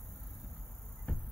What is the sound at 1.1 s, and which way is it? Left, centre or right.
Music, left.